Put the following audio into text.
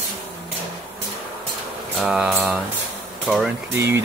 Currently,